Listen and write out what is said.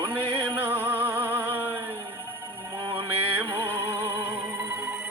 মনে নয় মনে মন।